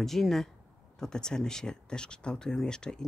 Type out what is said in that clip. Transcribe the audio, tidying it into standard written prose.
Godziny, to te ceny się też kształtują jeszcze inaczej.